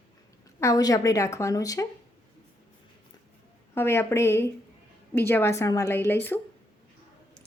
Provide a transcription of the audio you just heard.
આવો જ આપણે રાખવાનો છે. હવે આપણે બીજા વાસણમાં લઈ લઈશું.